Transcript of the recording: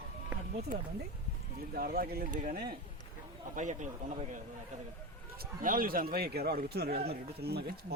అటు పోతుందా బండి? వెళ్ళిద్ది, ఆడదాకా వెళ్ళిద్ది కానీ ఆ పైకి ఎక్కలేదు, కొండ పైకి ఎక్కలేదు, ఎక్కదు. జనాలు చూసి అంత పైకి ఎక్కారు, ఆడ కూర్చున్నారు, వెళ్తున్నారు ఇటు చిన్నగా.